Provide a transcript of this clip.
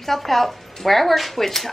South Pout, where I work, which